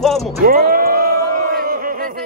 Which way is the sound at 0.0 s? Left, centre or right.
Centre.